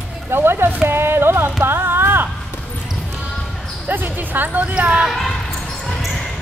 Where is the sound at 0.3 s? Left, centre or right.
Right.